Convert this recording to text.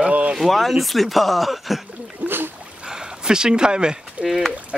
One slipper. Fishing time eh.